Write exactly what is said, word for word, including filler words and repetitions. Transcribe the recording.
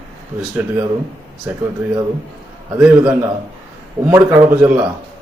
President గారు, secretary గారు, అదేవిధంగా ఉమ్మడి కడప జిల్లా.